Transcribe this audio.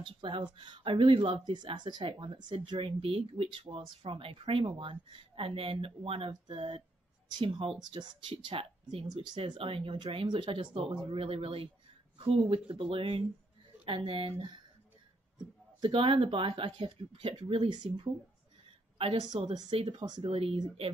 Of flowers. I really loved this acetate one that said Dream Big, which was from a Prima one, and then one of the Tim Holtz just chit chat things, which says Own Your Dreams, which I just thought was really, really cool with the balloon. And then the guy on the bike I kept really simple. I just saw see the possibilities.